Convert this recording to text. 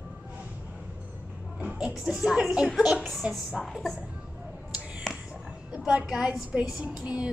An exercise. An exercise. But guys, basically.